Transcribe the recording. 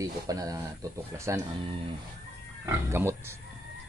Hindi ko pa natutuklasan ang gamot.